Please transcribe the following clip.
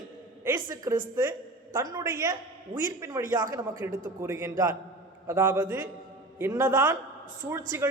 இயேசு கிறிஸ்து தன்னுடைய உயிர்ப்பின் வழியாக நமக்கு எடுத்து கூறுகின்றார். அதாவது என்னதான் சூழ்ச்சிகள்.